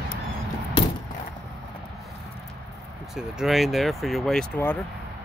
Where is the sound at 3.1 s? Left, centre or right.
Centre.